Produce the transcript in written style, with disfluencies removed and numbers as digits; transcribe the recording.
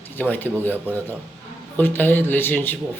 तिची माहिती बघूया आपण आता. फर्स्ट आहे रिलेशनशिप ऑफ.